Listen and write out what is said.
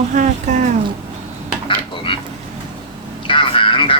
59 ครับผม เก้าหางครับ